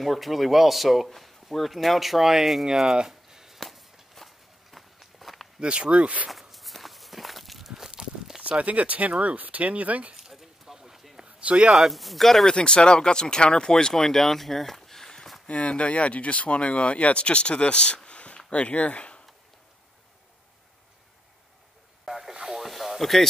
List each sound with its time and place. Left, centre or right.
0.0 s speech: centre
3.1 s a sound: centre
3.5 s walk: centre
5.6 s speech: right
6.3 s walk: centre
8.4 s speech: right
10.1 s a sound: centre
11.3 s speech: right
11.7 s speech: centre
12.4 s speech: left
15.4 s speech: left
22.0 s radio: centre
22.6 s a sound: centre